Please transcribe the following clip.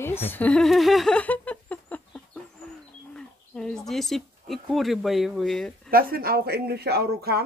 Здесь и куры боевые. Das sind auch englische Araucaner.